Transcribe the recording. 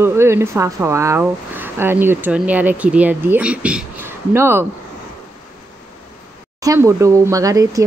Ũyũ nĩ baba wao Newton nĩ arekire athiĩ, no he mũndũ waumagarĩtie.